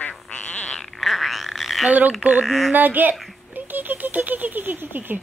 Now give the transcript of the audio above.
My little golden nugget.